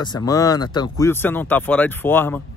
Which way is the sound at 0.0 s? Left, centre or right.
Centre.